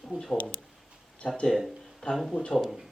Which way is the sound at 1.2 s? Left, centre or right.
Left.